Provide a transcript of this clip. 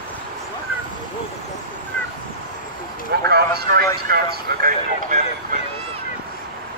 One car straight, cars. Okay, all clear.